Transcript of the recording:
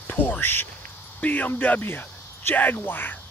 Porsche, BMW, Jaguar.